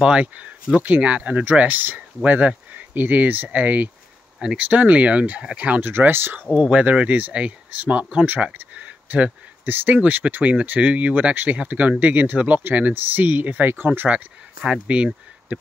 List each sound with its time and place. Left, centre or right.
0.0 s speech: centre
5.9 s speech: right
6.5 s speech: right
8.5 s a sound: right
9.7 s speech: right; by 15.6 s centre